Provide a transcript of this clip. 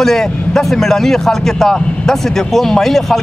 داسې مېړني خلک ته، داسې د قوم مین خلک.